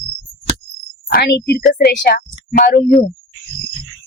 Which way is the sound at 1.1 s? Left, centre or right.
Left.